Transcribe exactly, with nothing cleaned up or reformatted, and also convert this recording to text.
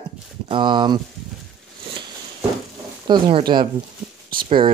Um, doesn't hurt to have spares.